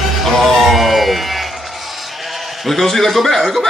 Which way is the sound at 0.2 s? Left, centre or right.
Centre.